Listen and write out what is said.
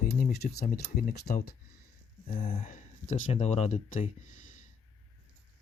Innymi szczypcami, trochę inny kształt. Też nie dał rady tutaj.